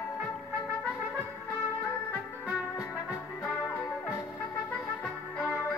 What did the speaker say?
(no speech)